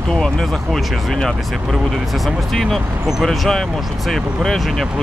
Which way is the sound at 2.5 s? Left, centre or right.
Centre.